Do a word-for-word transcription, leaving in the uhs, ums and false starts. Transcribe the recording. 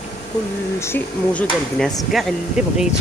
كل شيء موجود البنات، كاع اللي بغيتو.